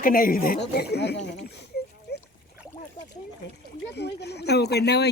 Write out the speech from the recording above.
Cái này thì. Cái nào.